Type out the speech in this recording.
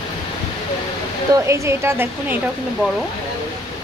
তো এই যে এটা দেখুন, এটাও কিন্তু বড়।